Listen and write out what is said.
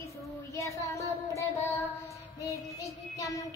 सूर्यसमप्रभा निर्विघ्नं.